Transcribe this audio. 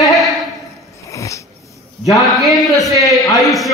जहां केंद्र से आयुष।